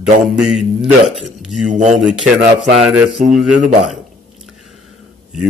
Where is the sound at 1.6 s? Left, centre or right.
Right.